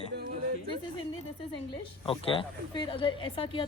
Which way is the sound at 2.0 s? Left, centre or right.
Centre.